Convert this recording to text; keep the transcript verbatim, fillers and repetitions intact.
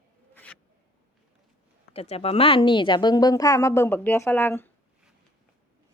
ก็จะประมาณนี้จ้ะเบิ่งเบิ่งพามาเบิ่งบักเดือฝรั่ง